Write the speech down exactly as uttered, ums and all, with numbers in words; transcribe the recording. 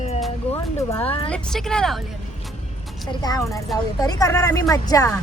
गोंडू बा. लिपस्टिक नाही लावली आम्ही. तरी काय होणार, जाऊ दे, तरी करणार आम्ही मज्जा.